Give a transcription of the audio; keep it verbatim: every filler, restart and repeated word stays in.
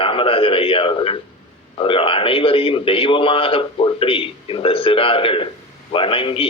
காமராஜர் ஐயா அவர்கள், அவர்கள் அனைவரையும் தெய்வமாக போற்றி இந்த சிறார்கள் வணங்கி.